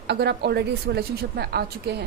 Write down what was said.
अगर आप ऑलरेडी इस रिलेशनशिप में आ चुके हैं।